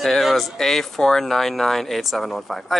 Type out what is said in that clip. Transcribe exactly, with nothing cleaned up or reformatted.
It was A four nine nine eight seven one five. I